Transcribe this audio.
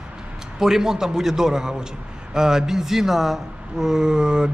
По ремонтам будет дорого очень. Бензина.